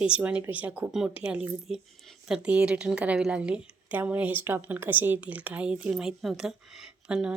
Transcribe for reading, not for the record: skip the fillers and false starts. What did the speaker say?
ती शिवानीपेक्षा खूप मोठी आली होती, तर ती रिटर्न करावी लागली. त्यामुळे हे स्टॉप पण कसे येतील, काय येतील माहीत नव्हतं, पण.